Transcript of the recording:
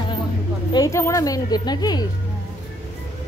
এইটা মনে হয় মেন গেট নাকি?